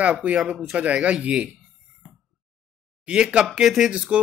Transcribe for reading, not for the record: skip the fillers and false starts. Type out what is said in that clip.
आपको यहाँ पे पूछा जाएगा ये कब के थे जिसको